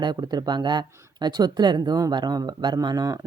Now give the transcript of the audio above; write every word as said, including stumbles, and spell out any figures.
கொடுத்துருப்பாங்க. சொத்துல இருந்தும் வரும் வருமானம்.